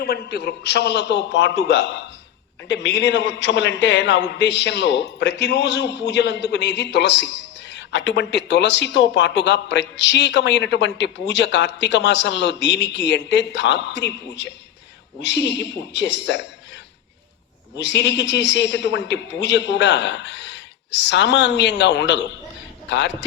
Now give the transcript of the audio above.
వంటి వృక్షములతో పాటుగా, అంటే మిగిలిన వృక్షములంటే నా ఉద్దేశంలో ప్రతిరోజు పూజలు అందుకునేది తులసి. అటువంటి తులసితో పాటుగా ప్రత్యేకమైనటువంటి పూజ కార్తీక మాసంలో దేనికి అంటే ధాత్రి పూజ. ఉసిరికి పూజ చేస్తారు. ఉసిరికి చేసేటటువంటి పూజ కూడా సామాన్యంగా ఉండదు. కార్తీక